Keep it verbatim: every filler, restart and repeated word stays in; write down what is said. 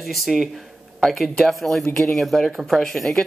As you see, I could definitely be getting a better compression. It gets